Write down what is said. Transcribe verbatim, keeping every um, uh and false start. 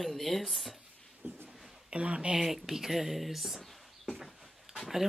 This in my bag because I don't.